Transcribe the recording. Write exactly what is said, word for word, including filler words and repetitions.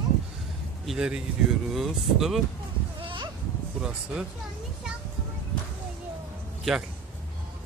İleri gidiyoruz, değil mi? Burası. Gel.